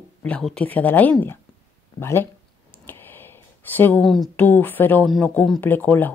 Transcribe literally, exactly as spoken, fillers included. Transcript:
la justicia de la India, ¿vale? Según tú, Feroz no cumple con la